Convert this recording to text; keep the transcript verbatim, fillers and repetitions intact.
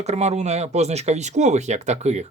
Зокрема, руна позначка військових як таких.